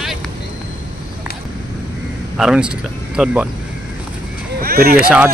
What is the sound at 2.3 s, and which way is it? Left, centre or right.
Speech, centre.